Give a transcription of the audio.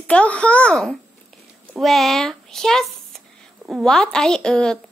Go home. Well, here's what I would